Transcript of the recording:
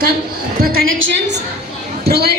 Connections provide.